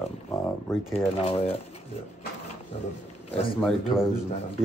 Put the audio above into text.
Recad and all that. Yeah. Estimated closing.